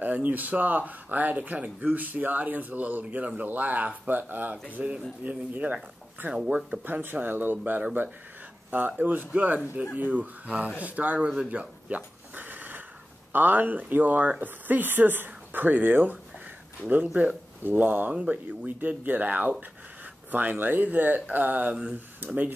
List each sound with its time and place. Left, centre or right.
0.0 s speech: right
6.9 s speech: right
10.8 s a sound: right
13.3 s speech: right